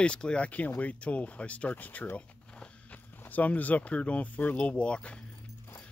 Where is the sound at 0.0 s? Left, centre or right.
Centre.